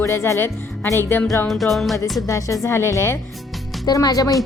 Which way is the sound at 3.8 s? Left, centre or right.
Left.